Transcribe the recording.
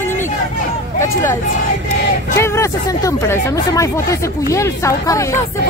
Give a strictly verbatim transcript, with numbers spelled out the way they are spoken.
Nimic, ca ceilalți. Ce vrea să se întâmple? Să nu se mai voteze cu el sau care? Da, se.